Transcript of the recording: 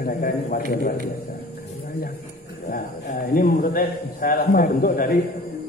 Saya kira ini kemajuan luar biasa. Nah, ini menurut saya salah bentuk dari.